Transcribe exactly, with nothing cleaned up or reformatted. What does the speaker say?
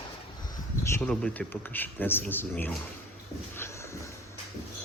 Що робити, поки що не зрозуміло.